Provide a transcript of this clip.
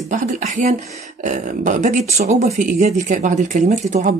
بعض الأحيان بجد صعوبة في إيجاد بعض الكلمات لتعبر.